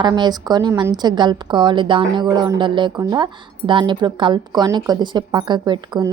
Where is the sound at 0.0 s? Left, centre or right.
Centre.